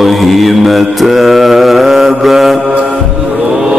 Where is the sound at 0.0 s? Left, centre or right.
Centre.